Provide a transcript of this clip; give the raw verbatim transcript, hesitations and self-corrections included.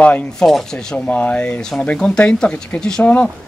In forze, insomma, e sono ben contento che, che ci sono.